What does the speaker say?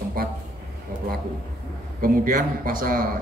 Tempat pelaku. Kemudian pasal